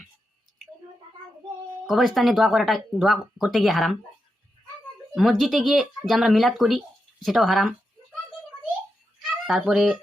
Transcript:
কবরস্থানে দোয়া করাটা, দোয়া করতে গিয়ে হারাম। মসজিদে গিয়ে যে আমরা মিলাদ করি সেটাও হারাম। তারপরে।